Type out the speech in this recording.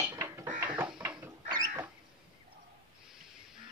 (no speech)